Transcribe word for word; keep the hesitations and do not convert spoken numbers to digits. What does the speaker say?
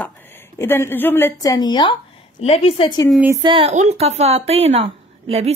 إذا الجملة الثانية: لبست النساء القفاطين. لبست.